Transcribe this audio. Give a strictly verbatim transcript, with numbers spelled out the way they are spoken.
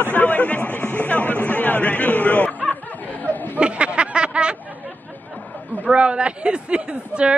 So invested. She's so into it already. Bro, that is disturbing.